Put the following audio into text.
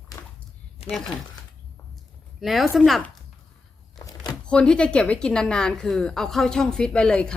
เนี่ยค่ะ แล้วสำหรับ คนที่จะเก็บไว้กินนานๆ คือเอาเข้าช่องฟิตไว้เลยค่ะ